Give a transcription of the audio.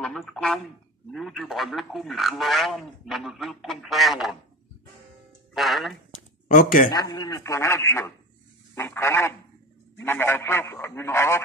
سلامتكم يوجب عليكم إخلاء منازلكم فورا. فاهم؟ Okay. كل يتواجد بالقرب من عرف.